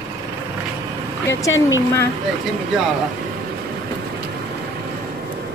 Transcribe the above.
要签名吗？对，签名就好了。